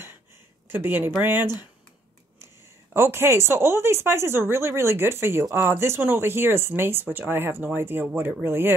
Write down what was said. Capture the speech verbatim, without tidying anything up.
Could be any brand. Okay, so all of these spices are really, really good for you. Uh, this one over here is mace, which I have no idea what it really is.